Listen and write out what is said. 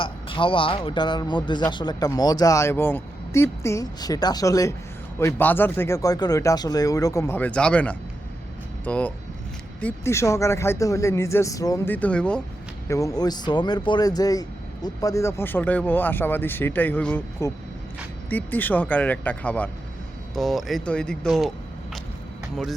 খাওয়া, ওইটার মধ্যে যে আসলে একটা মজা এবং তৃপ্তি, সেটা আসলে ওই বাজার থেকে ক্রয় করে ওইটা আসলে ওই রকমভাবে যাবে না। তো তৃপ্তি সহকারে খাইতে হইলে নিজের শ্রম দিতে হইব এবং ওই শ্রমের পরে যেই উৎপাদিত ফসলটা হইব, আশাবাদী সেটাই হইব খুব তৃপ্তি সহকারের একটা খাবার। তো এই তো এদিক দিয়েও মরিচ।